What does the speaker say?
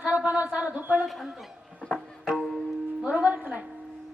सारं पानावर सारं धुपणच आणतो, बरोबर का नाही?